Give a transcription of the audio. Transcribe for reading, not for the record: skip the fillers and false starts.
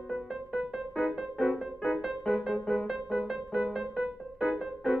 (no speech)